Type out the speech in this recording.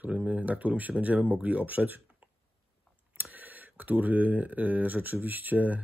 Na którym się będziemy mogli oprzeć, który rzeczywiście